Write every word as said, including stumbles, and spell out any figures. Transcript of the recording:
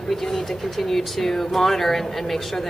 We do need to continue to monitor and, and make sure that.